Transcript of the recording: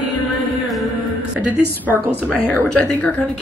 I did these sparkles in my hair, which I think are kind of